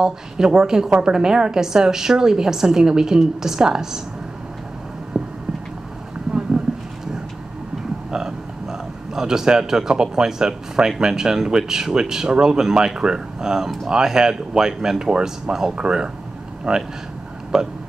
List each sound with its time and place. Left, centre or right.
0.0 s a woman's voice: centre
5.1 s a sound: centre
8.1 s a man's voice: centre